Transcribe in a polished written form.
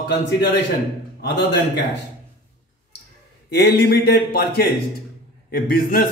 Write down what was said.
Consideration other than cash. A Limited purchased a business.